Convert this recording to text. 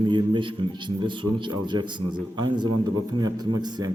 25 gün içinde sonuç alacaksınızdır. Aynı zamanda bakım yaptırmak isteyen